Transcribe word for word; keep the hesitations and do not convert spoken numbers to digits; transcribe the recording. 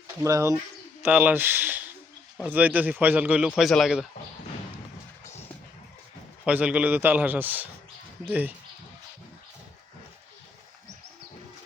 আমরা এখন তালাশ যাইতেছি। ফয়সাল কইলো, ফয়সাল আগে যা। ফয়সাল কইলো যে তালহাস আছে, দেই।